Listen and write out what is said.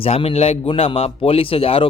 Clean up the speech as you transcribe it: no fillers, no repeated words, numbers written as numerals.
જામીન લાયક ગુનામાં પોલીસ જ આરોપી.